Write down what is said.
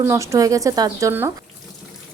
নষ্ট হয়ে গেছে তার জন্য।